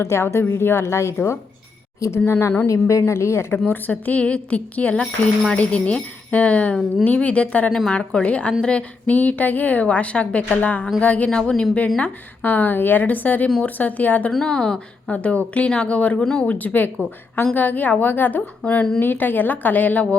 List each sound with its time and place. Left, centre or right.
0.0 s a woman's voice: left
2.6 s speech: left
3.7 s a woman's voice: left
14.3 s speech: centre
15.1 s a woman's voice: centre